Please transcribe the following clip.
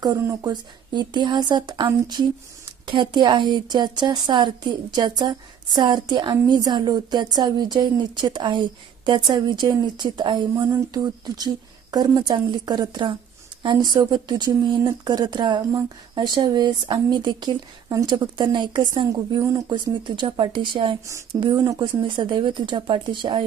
करू नकोस. इतिहासात आमची ख्याती आहे. ज्याचा सारथी आम्ही झालो त्याचा विजय निश्चित आहे, त्याचा विजय निश्चित आहे. म्हणून तू तुझी कर्म चांगली करत राहा आणि सोबत तुझी मेहनत करत राहा. मग अशा वेळेस आम्ही देखील आमच्या भक्तांना एकच सांगू, भिवू नकोस, मी तुझ्या पाठीशी आहे. भिवू नकोस, मी सदैव तुझ्या पाठीशी आहे.